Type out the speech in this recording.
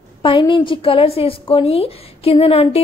పైనుంచి కలర్స్ వేసుకొని కిందన అంటే.